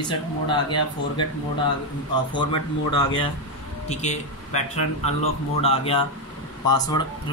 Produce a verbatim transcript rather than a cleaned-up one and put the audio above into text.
Reset mode आ गया, forget mode आ, format mode आ गया, ठीक है, pattern unlock mode आ गया, पासवर्ड।